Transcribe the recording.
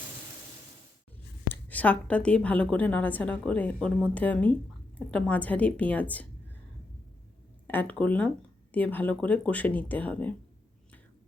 শাকটা দিয়ে ভালো করে নাড়াচাড়া করে ওর মধ্যে আমি একটা মাঝারি পেঁয়াজ অ্যাড করলাম, দিয়ে ভালো করে কষে নিতে হবে।